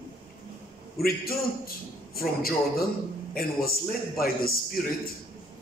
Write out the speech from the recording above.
Returned from Jordan and was led by the Spirit.